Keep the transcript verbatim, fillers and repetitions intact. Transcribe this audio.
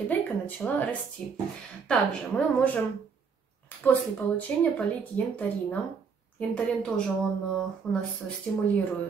Орхидейка начала расти. Также мы можем после получения полить янтарином. Янтарин тоже он у нас стимулирует.